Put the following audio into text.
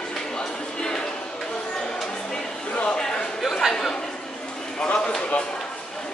여기 잘 보여. 바로 앞에서 봐.